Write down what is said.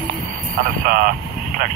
On this connection.